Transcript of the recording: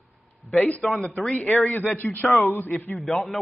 Based on the three areas that you chose, if you don't know